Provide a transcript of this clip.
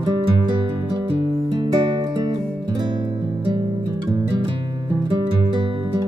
(no speech)